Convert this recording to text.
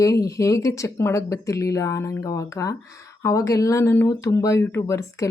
ಹೇಗೆ ಚೆಕ್ ಮಾಡೋಕ್ಕೆ ಬರ್ತಿರ್ಲಿಲ್ಲ ನಂಗೆ ಅವಾಗ. ಅವಾಗೆಲ್ಲ ನಾನು ತುಂಬ ಯೂಟ್ಯೂಬರ್ಸ್ಗೆಲ್ಲ.